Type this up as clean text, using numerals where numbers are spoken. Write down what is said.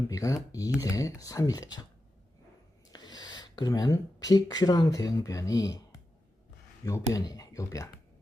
B가 2대 3이 되죠. 그러면 PQ랑 대응변이 요변이에요. 요변.